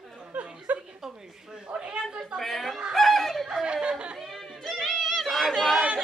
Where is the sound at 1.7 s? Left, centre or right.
Right.